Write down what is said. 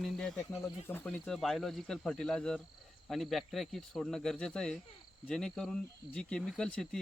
India technology कंपनीचं biological fertiliser आणि bacteria kit सोडणं गरजेचं आहे, जेणेकरून जी केमिकल शेती.